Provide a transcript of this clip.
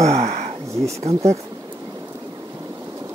Есть контакт.